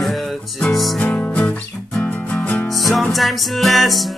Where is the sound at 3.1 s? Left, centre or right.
Centre.